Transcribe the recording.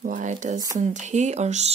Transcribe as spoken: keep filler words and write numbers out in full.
Why doesn't he or